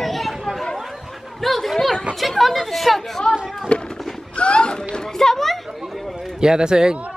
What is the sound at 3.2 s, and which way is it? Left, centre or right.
Speech, left.